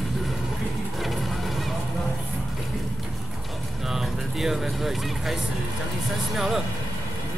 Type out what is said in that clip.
好，那我们的第二回合已经开始，将近30秒了。